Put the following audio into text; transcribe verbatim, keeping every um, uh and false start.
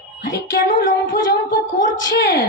আরে কেন লম্ফ জম্প করছেন?